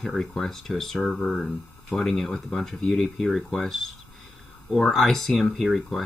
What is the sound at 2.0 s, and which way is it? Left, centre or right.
Speech, centre.